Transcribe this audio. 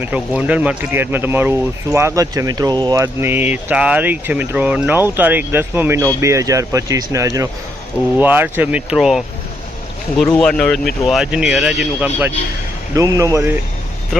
મિત્રો, ગોંડલ માર્કેટ યાર્ડમાં તમારું સ્વાગત છે. મિત્રો, આજની તારીખ છે મિત્રો 9 તારીખ, 10મો મહિનો 2025ને આજનો વાર છે મિત્રો ગુરુવારનો રોજ. મિત્રો, આજની હરાજીનું કામકાજ ડૂમ નંબર.